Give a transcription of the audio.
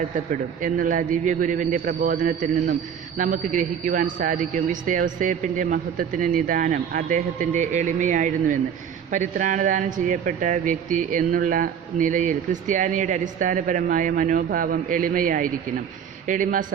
താഴ്ത്തപ്പെടും എന്നുള്ള ദിവ്യഗുരുവിന്റെ പ്രബോധനത്തിൽ നിന്നും നമുക്ക് ഗ്രഹിക്കുവാൻ സാധിക്കും വിശുദ്ധ യൗസേപ്പിന്റെ മഹത്വത്തിന് നിദാനം അദ്ദേഹത്തിന്റെ എളിമയായിരുന്നുവെന്ന്. പരിത്രാണദാനം ചെയ്യപ്പെട്ട വ്യക്തി എന്നുള്ള നിലയിൽ ക്രിസ്ത്യാനിയുടെ അടിസ്ഥാനപരമായ മനോഭാവം എളിമയായിരിക്കണം. എളിമ.